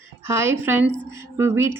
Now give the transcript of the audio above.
Hi friends, வீட்டில்.